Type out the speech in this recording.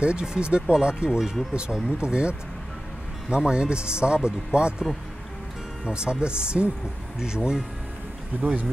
É difícil decolar aqui hoje, viu, pessoal? Muito vento. Na manhã desse sábado, 4, não, sábado é 5 de junho de